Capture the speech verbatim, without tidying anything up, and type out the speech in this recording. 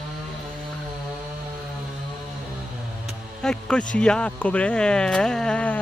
Eccoci a Cobre.